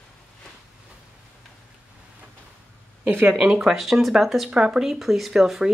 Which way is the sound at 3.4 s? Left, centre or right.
Centre.